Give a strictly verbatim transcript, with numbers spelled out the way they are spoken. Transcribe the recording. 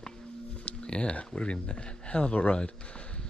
Yeah, would have been a hell of a ride.